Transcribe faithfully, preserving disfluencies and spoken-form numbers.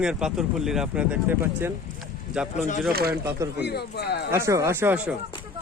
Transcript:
এর পাথরপল্লীর আপনারা দেখতে পাচ্ছেন জাফলং জিরো পয়েন্ট পাথরপল্লী। আসো আসো আসো।